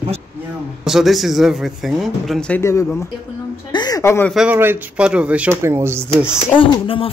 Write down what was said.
Nyama. So this is everything. Utanisaidia beba mama? Oh, my favorite part of the shopping was this. Oh, na.